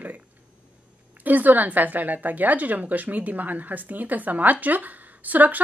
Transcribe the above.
होए। इस दौरान फैसला लैता गेआ जे जम्मू कश्मीर दी महान हस्तियें ते समाज च सुरक्षा।